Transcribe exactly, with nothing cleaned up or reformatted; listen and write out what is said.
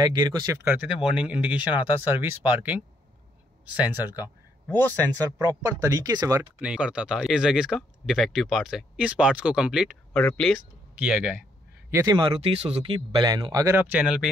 Back gear को shift करते थे, वार्निंग इंडिकेशन आता service parking sensor का, वो सेंसर प्रॉपर तरीके से वर्क नहीं करता था। इस जगह इसका डिफेक्टिव पार्ट्स है, इस पार्ट्स को कंप्लीट और रिप्लेस किया गया है। ये थी मारुति सुजुकी बलेनो। अगर आप चैनल पे।